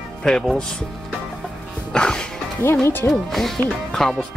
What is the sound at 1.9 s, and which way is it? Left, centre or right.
Music, centre.